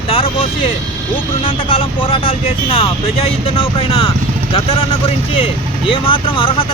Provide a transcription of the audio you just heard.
దారపోసి ఊపిరినంతకాలం పోరాటాలు చేసిన ప్రజాయుద్ధ నౌకైన గద్దరన్న గురించి ఏమాత్రం అర్హత.